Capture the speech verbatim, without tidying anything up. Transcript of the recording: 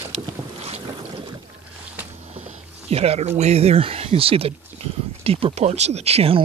Get out of the way there. You can see the deeper parts of the channel.